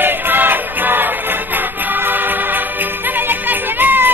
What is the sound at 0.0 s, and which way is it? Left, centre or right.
Music, right.